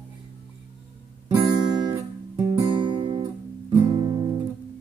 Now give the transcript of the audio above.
(no speech)